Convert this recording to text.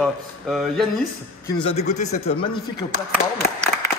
Yanis qui nous a dégoté cette magnifique plateforme.